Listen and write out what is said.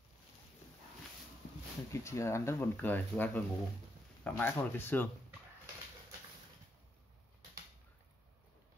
Kimchi ăn rất buồn cười, vừa ăn vừa ngủ, gặm mãi không được cái xương.